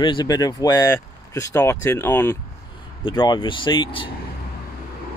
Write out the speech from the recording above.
There is a bit of wear just starting on the driver's seat.